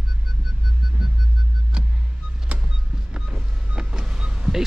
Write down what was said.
É